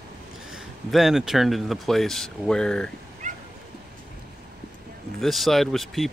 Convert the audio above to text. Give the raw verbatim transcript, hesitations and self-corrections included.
Then it turned into the place where this side was people.